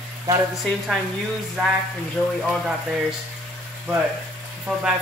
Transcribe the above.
Got it at the same time. You, Zach, and Joey all got theirs. But I felt bad.